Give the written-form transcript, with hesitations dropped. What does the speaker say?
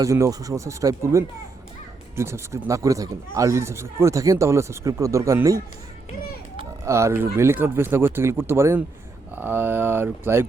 জন্য অবশ্যই সাবস্ক্রাইব করবেন যদি সাবস্ক্রাইব না করে থাকেন। আর যদি সাবস্ক্রাইব করে থাকেন তাহলে সাবস্ক্রাইব করার দরকার নেই। আর bell icon press না করে থাকলে করতে পারেন। আর লাইক।